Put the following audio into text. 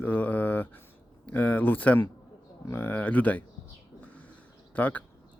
ловцем людей. Так?